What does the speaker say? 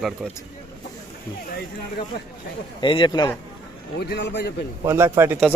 మాట్లాడుకోవచ్చు. ఏం చెప్పినాము? 1.40 చెప్పండి. 1,40,000.